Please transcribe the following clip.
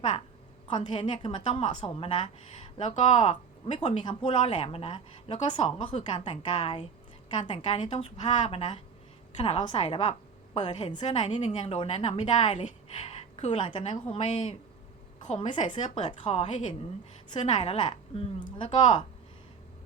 อะคอนเทนต์เนี่ยคือมันต้องเหมาะสมนะ แล้วก็ไม่ควรมีคำพูดล่อแหลมนะ แล้วก็สองก็คือการแต่งกาย การแต่งกายนี่ต้องสุภาพนะ ขนาดเราใส่แล้วแบบเปิดเห็นเสื้อในนิดนึงยังโดนแนะนำไม่ได้เลย คือหลังจากนั้นก็คงไม่ใส่เสื้อเปิดคอให้เห็นเสื้อในแล้วแหละ แล้วก็